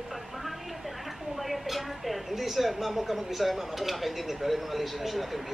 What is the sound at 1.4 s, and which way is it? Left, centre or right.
A woman's voice, centre.